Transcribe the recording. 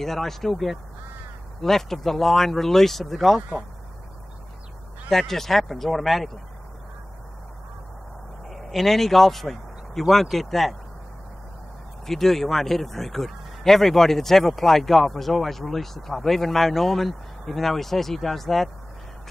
That I still get left of the line release of the golf club. That just happens automatically. In any golf swing, you won't get that. If you do, you won't hit it very good. Everybody that's ever played golf has always released the club. Even Mo Norman, even though he says he does that.